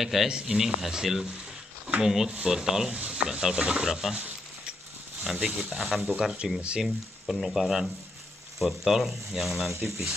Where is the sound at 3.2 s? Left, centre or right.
Centre.